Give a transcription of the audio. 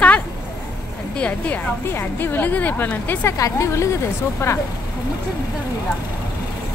அடி அடி அடி அடி விழுகுது. இப்போ நத்தீசாக்கு அடி விழுகுது சூப்பராக.